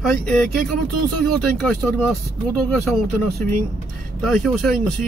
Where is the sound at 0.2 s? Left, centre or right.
Centre.